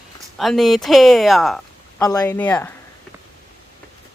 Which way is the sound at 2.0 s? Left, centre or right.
Centre.